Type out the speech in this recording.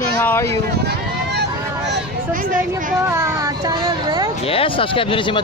How are you? Subscribe niyo po ang Channel Red. Yes, subscribe nyo rin si.